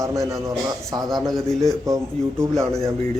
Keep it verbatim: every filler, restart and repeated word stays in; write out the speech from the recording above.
കാരണം എന്നാന്ന് പറഞ്ഞാൽ, സാധാരണഗതിയിൽ ഇപ്പം യൂട്യൂബിലാണ് ഞാൻ വീഡിയോ.